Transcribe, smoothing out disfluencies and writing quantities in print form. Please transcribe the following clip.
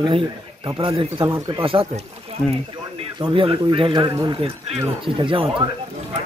नहीं कपड़ा देखते तो हम आपके पास आते। तो अभी हमको इधर उधर बोल के बोला ठीक है जाओ। तो।